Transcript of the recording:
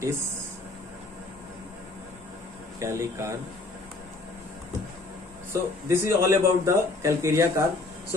Is Kali Carb. So this is all about the Calcarea carb. So